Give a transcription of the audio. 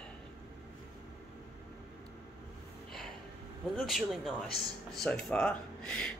It looks really nice so far.